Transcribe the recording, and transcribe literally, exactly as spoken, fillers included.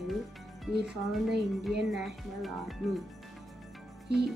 He found the Indian National Army. He.